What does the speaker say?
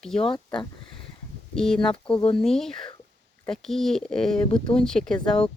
П'ята. І навколо них такі бутончики.